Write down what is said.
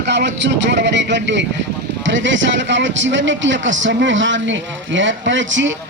కావచ్చు, చూడబడేటువంటి ప్రదేశాలు కావచ్చు, ఇవన్నిటి యొక్క సమూహాన్ని ఏర్పరిచి.